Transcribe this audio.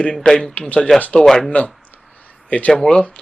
Screen time तुमचा जास्त वाढणं, याच्यामुळं.